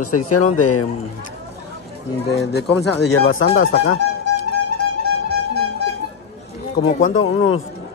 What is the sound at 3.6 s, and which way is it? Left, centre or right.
Music, left.